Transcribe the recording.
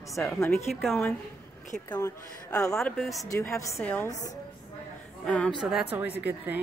So let me keep going. Keep going. A lot of booths do have sales, so that's always a good thing.